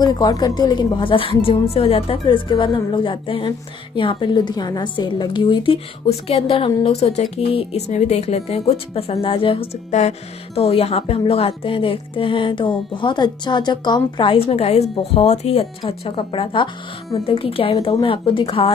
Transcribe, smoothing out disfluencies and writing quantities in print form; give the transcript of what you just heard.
Record करती हूँ लेकिन बहुत ज़्यादा जूम से हो जाता है। फिर उसके बाद हम लोग जाते हैं, यहाँ पे लुधियाना सेल लगी हुई थी, उसके अंदर हम लोग सोचा कि इसमें भी देख लेते हैं, कुछ पसंद आ जाए हो सकता है। तो यहाँ पे हम लोग आते हैं, देखते हैं तो बहुत अच्छा अच्छा कम प्राइस में गाइस बहुत ही अच्छा अच्छा कपड़ा था। मतलब कि क्या ही बताऊँ, मैं आपको दिखा।